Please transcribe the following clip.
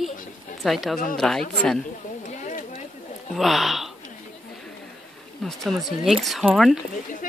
2013. Uau! Nós estamos em Eichhorn.